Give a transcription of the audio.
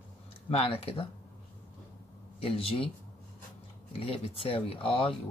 معنى كده ال J اللي هي بتساوي I.